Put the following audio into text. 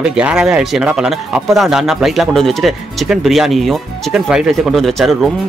அப்படியே கேராவே ஆயிடுச்சு, என்னடா பண்ணலான்னு. அப்பதான் அந்த அண்ணா பிளைட்லாம் கொண்டு வந்து வச்சுட்டு சிக்கன் பிரியாணியும் சிக்கன் ஃப்ரைட் ரைஸையும் கொண்டு வந்து வச்சாரு. ரொம்ப